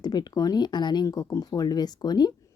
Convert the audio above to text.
పెట్టుకొని అలానే ఇంకొక ఫోల్డ్ వేసుకొని.